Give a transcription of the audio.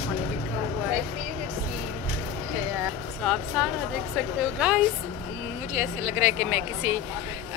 लिखा हुआ है। तो आप सारा देख सकते हो गाइस। मुझे ऐसे लग रहा है कि मैं किसी